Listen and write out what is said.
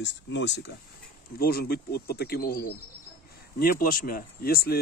Есть носика. Должен быть вот под таким углом. Не плашмя. Если